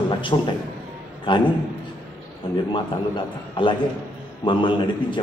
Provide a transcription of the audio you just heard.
లక్ష ఉంటాయి. కానీ మన నిర్మాత, అన్నదాత, అలాగే మమ్మల్ని నడిపించే.